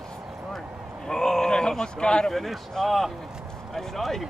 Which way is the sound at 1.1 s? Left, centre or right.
Centre.